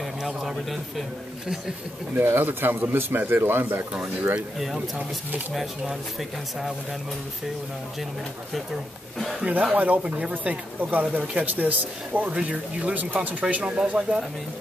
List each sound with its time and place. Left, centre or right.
0.3 s speech: centre
2.2 s speech: right
5.5 s speech: centre
9.4 s speech: right